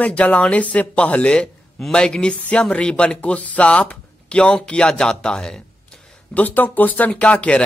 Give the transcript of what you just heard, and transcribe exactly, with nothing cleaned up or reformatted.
में जलाने से पहले मैग्नीशियम रिबन को साफ क्यों किया जाता है? दोस्तों क्वेश्चन क्या कह रहा है?